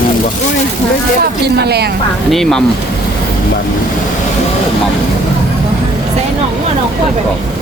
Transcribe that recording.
แม่นบ่ ชอบกินแมลง นี่มัม มัน โอ้มัม ใส่หนองงัวหนองกล้วยไป กรอบ